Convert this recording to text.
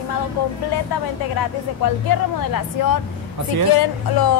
Completamente gratis de cualquier remodelación. Si quieren lo